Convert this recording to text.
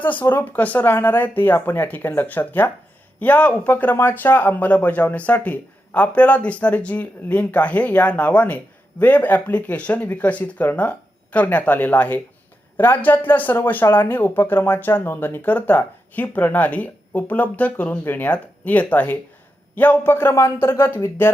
स्वरूप कसं राहणार आहे ते आपण या ठिकाणी लक्षात घ्या. या उपक्रमाच्या अंमलबजावणीसाठी आपल्याला दिसणारी जी लिंक आहे, या नावाने वेब ॲप्लिकेशन विकसित करण्यात आलेलं आहे. राज्यातल्या सर्व शाळांनी उपक्रमाच्या नोंदणीकरता ही प्रणाली उपलब्ध करून देण्यात येत आहे. या उपक्रमांतर्गत विद्यार्थी.